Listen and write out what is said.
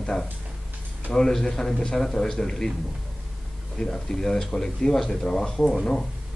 Solo les dejan empezar a través del ritmo, es decir, actividades colectivas de trabajo o no.